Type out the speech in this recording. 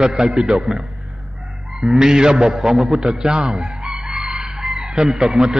ระไตรปิฎกเนี่ย มีระบบของพระพุทธเจ้า ท่านตกมา